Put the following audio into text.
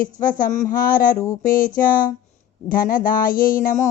విశ్వసంహారరూపే చ ధనదాయై నమో.